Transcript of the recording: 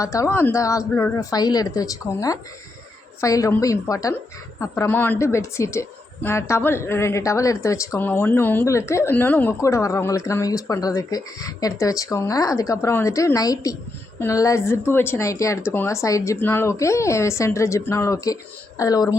பார்த்தாலும் அந்த ஹாஸ்பிட்டலோட ஃபைல் எடுத்து வச்சுக்கோங்க. ஃபைல் ரொம்ப இம்பார்ட்டன்ட். அப்புறமா வந்துட்டு பெட்ஷீட்டு, டவல், 2 டவல் எடுத்து வச்சுக்கோங்க. ஒன்று உங்களுக்கு, இன்னொன்று உங்கள் கூட வர்றவங்களுக்கு நம்ம யூஸ் பண்ணுறதுக்கு எடுத்து வச்சுக்கோங்க. அதுக்கப்புறம் வந்துட்டு நைட்டி, நல்லா ஜிப்பு வச்ச நைட்டியாக எடுத்துக்கோங்க. Side ஜிப்னாலும் okay, centre ஜிப்னாலும் okay. அதில் ஒரு.